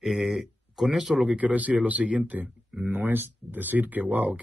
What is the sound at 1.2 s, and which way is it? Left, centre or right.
Speech, right.